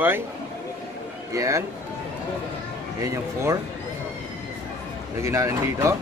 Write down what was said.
Yan. Yan yung 4. Lagyan natin dito.